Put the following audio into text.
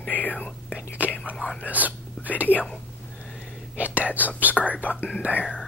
New and you came along this video, hit that subscribe button there.